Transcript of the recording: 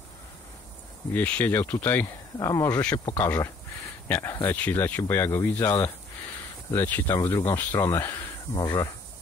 Gdzieś siedział tutaj, a może się pokaże. Nie, leci, leci, bo ja go widzę, ale leci tam w drugą stronę. Może.